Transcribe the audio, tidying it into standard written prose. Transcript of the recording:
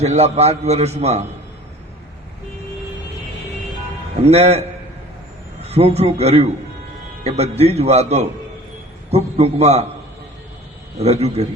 છેલ્લા 5 વર્ષમાં એમને શું શું કર્યું એ બધી જ વાતો ખૂબ ટૂંકમાં રજૂ કરી.